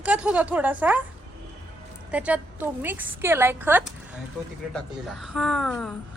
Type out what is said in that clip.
खत होता थोडासा, त्याच्यात तो मिक्स केलाय खत. आणि तो तिकडे टाकलेला. हा.